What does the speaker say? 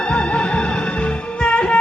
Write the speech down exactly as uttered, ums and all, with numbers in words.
내.